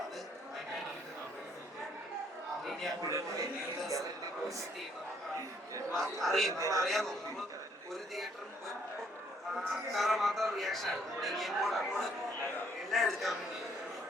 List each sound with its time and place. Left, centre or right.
3.0 s a man's voice: right
5.9 s speech: centre
6.5 s a man's voice: right
6.8 s speech: centre
9.6 s speech: centre